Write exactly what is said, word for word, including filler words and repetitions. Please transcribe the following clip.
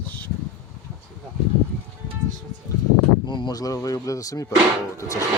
Ну, можливо, ви його будете самі переховувати. Це ж.